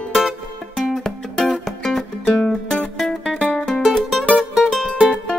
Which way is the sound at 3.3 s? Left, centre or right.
Centre.